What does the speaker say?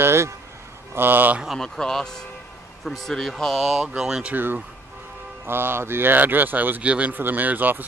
I'm across from City Hall going to the address I was given for the mayor's office.